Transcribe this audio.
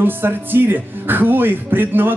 Сортире, хвои в предновогоднем.